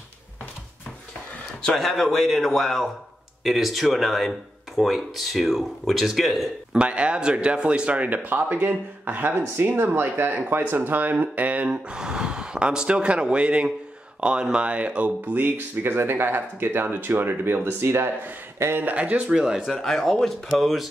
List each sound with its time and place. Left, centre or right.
1.8 s speech: centre
6.7 s speech: right
11.9 s speech: centre
15.3 s speech: right
18.9 s speech: right
19.6 s speech: centre